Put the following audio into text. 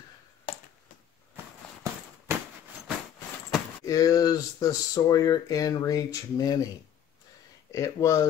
Is the Sawyer inReach Mini. It was